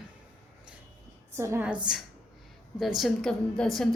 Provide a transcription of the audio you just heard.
चला आज दर्शन.